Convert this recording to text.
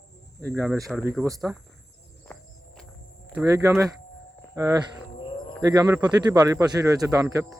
এই গ্রামের সার্বিক অবস্থা। তো এই গ্রামের প্রতিটি বাড়ির পাশেই রয়েছে ধান ক্ষেত।